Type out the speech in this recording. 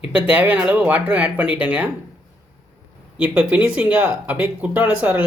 இப்போ தேவையான அளவு வாட்டரும் ஆட் பண்ணிட்டேங்க. இப்போ ஃபினிஷிங்காக அப்படியே குற்றால சாரல்.